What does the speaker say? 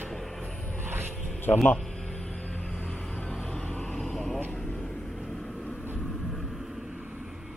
邪魔。